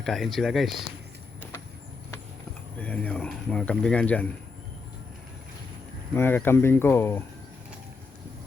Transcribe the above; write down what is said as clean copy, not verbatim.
Kain sila, guys. Ayan yun, mga kambingan dyan. Mga kakambing ko.